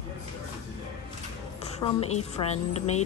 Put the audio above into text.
From a friend, made